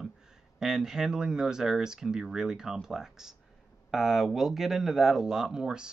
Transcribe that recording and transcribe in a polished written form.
And handling those errors can be really complex. We'll get into that a lot more.